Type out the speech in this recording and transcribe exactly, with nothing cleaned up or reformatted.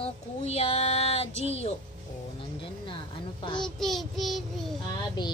Kuya Gio. Oh, nandyan na. Ano pa? Baby, baby. Ah,